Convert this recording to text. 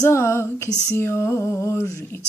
Kesiyor.